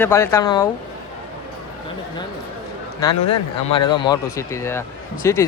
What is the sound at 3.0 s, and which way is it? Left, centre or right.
A man's voice, centre.